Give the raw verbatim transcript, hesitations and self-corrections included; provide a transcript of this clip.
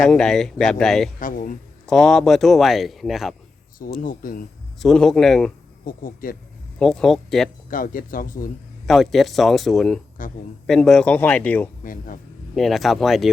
จังใดแบบใด ครับผม ขอเบอร์โทรไว้นะครับ ศูนย์หกหนึ่ง ศูนย์หกหนึ่ง หกหกเจ็ด หกหกเจ็ด เก้าเจ็ดสองศูนย์ เก้าเจ็ดสองศูนย์ ครับผม เป็นเบอร์ของห้อยดิว แมนครับ นี่นะครับห้อยดิว.